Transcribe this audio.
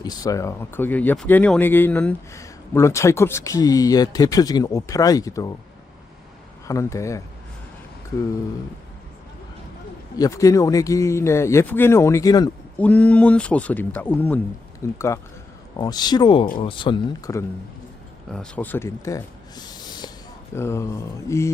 있어요. 거기 예프게니 오네긴은 물론 차이콥스키의 대표적인 오페라이기도 하는데, 그 예프게니 오네긴은 운문 소설입니다. 운문, 그러니까 시로 쓴 그런 소설인데, 이